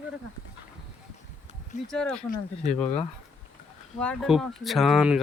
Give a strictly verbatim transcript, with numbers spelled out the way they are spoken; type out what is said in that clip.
विचारा कोणाला तरी. हे बघा, खूप छान.